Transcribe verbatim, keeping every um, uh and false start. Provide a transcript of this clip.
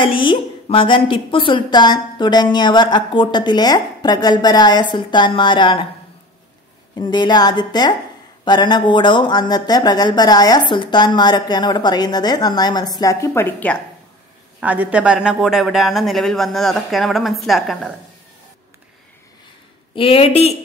അലി, മകൻ ടിപ്പു സുൽത്താൻ തുടങ്ങിയവർ അക്കൂട്ടത്തിലെ പ്രഗത്ഭരായ സുൽത്താൻമാരാണ്. ഇന്ത്യയിലെ ആദ്യത്തെ ഭരണകൂടവും അന്നത്തെ പ്രഗത്ഭരായ സുൽത്താൻമാരൊക്കെയാണ് ഇവിടെ പറയുന്നത്. നന്നായി മനസ്സിലാക്കി പഠിക്കുക. ആദ്യത്തെ ഭരണകൂടം എവിടെയാണ് നിലവിൽ വന്നത്, അതൊക്കെയാണ് ഇവിടെ മനസ്സിലാക്കേണ്ടത്. A D.